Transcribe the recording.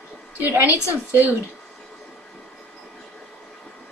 Dude, I need some food.